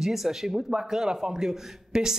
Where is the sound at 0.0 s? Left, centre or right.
Centre.